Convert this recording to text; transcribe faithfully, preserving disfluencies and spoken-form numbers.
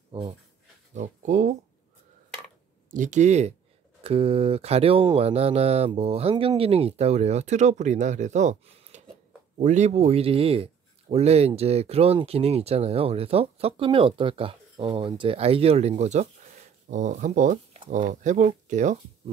어, 넣고, 이게 그 가려움 완화나 뭐 항균 기능이 있다고 그래요. 트러블이나. 그래서 올리브 오일이 원래 이제 그런 기능이 있잖아요. 그래서 섞으면 어떨까? 어, 이제 아이디어를 낸 거죠. 어, 한번 어, 해볼게요.